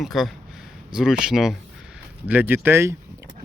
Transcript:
Зручно для дітей.